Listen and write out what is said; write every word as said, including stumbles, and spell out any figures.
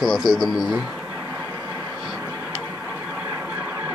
Can I save the movie?